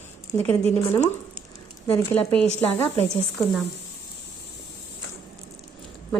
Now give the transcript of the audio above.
అందుకని దీన్ని మనము దానికి ఇలా పేస్ట్ లాగా అప్లై చేసుకుందాం.